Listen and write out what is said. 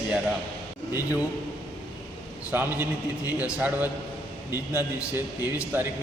સિયારામ. બીજું, સ્વામીજીની તિથિ અષાઢ વદ બીજના દિવસે 23 તારીખ.